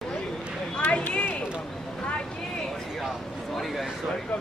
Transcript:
आइए आइए। Sorry guys, sorry.